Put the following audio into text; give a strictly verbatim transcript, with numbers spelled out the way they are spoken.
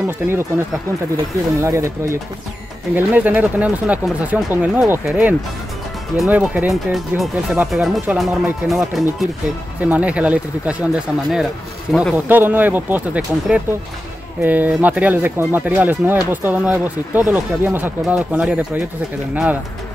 Hemos tenido con nuestra junta directiva en el área de proyectos. En el mes de enero tenemos una conversación con el nuevo gerente y el nuevo gerente dijo que él se va a pegar mucho a la norma y que no va a permitir que se maneje la electrificación de esa manera, sino con todo nuevo, postes de concreto, eh, materiales, de, materiales nuevos, todo nuevos, y todo lo que habíamos acordado con el área de proyectos se quedó en nada.